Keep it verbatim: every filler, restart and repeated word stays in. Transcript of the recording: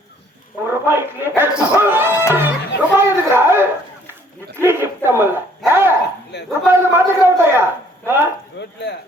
ఒక రూపాయి ఇడ్లీ. రూపాయి ఎందుకురా? ఇడ్లీ చెప్తా మళ్ళా. ఏ, రూపాయలు మా దగ్గర ఉంటాయా? ఆ?